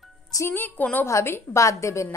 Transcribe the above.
চিনি কোনোভাবেই বাদ দেবেন না।